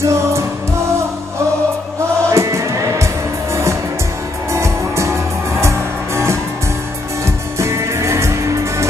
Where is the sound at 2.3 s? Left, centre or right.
Right.